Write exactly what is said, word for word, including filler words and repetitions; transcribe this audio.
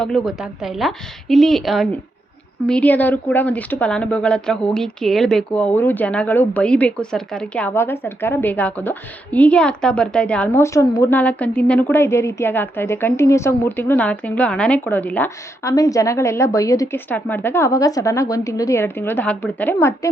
ಗೊತ್ತಾಗ್ತಾ ಇಲ್ಲ. ಇಲ್ಲಿ ಮೀಡಿಯಾದವರು ಕೂಡ ಒಂದಿಷ್ಟು ಫಲಾನುಭವಿಗಳ ಹತ್ರ ಹೋಗಿ ಕೇಳಬೇಕು, ಅವರು ಜನಗಳು ಬೈಬೇಕು ಸರ್ಕಾರಕ್ಕೆ, ಆವಾಗ ಸರ್ಕಾರ ಬೇಗ ಹಾಕೋದು. ಹೀಗೆ ಆಗ್ತಾ ಬರ್ತಾ ಇದೆ. ಆಲ್ಮೋಸ್ಟ್ ಒಂದು ಮೂರು ನಾಲ್ಕು ಕಂತಿಂದನೂ ಕೂಡ ಇದೇ ರೀತಿಯಾಗಿ ಆಗ್ತಾ ಇದೆ. ಕಂಟಿನ್ಯೂಸ್ ಆಗಿ ಮೂರು ತಿಂಗಳು ನಾಲ್ಕು ತಿಂಗಳು ಹಣನೇ ಕೊಡೋದಿಲ್ಲ. ಆಮೇಲೆ ಜನಗಳೆಲ್ಲ ಬೈಯೋದಕ್ಕೆ ಸ್ಟಾರ್ಟ್ ಮಾಡಿದಾಗ ಆವಾಗ ಸಡನ್ನಾಗಿ ಒಂದು ತಿಂಗಳದ್ದು ಎರಡು ತಿಂಗಳದ್ದು ಹಾಕ್ಬಿಡ್ತಾರೆ. ಮತ್ತೆ.